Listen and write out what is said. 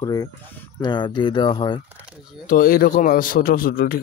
করে দিয়ে দেওয়া হয়। তো এরকম আরো ছোটো ছোটো।